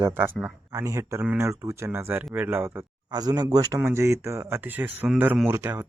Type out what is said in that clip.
जात असणं आणि हे टर्मिनल 2चे नजारे वेड लावत होते. अजून एक गोष्ट म्हणजे इथं अतिशय सुंदर मूर्त्या होत्या.